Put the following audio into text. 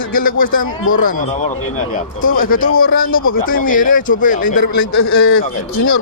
¿Qué le cuesta borrar? Es que estoy borrando porque estoy en mi derecho, pe. Señor.